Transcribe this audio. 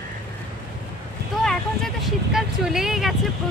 তো এখন যেহেতু শীতকাল চলেই গেছে,